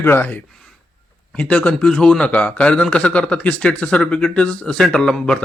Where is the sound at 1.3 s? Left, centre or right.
Left.